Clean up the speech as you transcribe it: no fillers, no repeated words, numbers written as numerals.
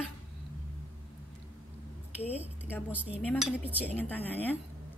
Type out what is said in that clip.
Okey, kita gabung sini. Memang kena picit dengan tangan ya.